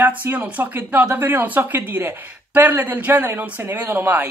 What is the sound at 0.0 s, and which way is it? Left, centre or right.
Speech, right.